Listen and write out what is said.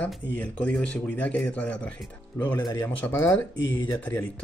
Y el código de seguridad que hay detrás de la tarjeta. Luego le daríamos a pagar y ya estaría listo.